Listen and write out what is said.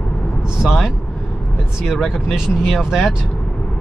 Sign. Let's see the recognition here of that.